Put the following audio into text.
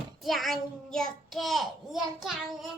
그냥 이렇게 이렇게 하면.